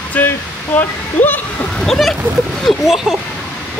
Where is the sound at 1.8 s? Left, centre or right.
Centre.